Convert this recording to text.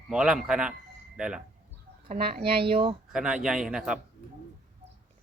หมอลำคณะได้ละ คณะใหญ่อยู่ คณะใหญ่นะครับ